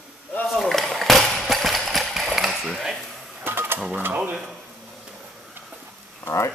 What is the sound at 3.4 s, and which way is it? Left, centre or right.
Sewing machine, right.